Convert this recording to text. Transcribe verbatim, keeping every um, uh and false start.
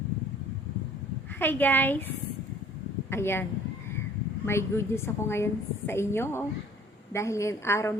Hi guys! Ayan, may good news ako ngayon sa inyo. Dahil ngayong araw.